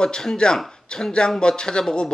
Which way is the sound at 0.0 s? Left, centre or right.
Left.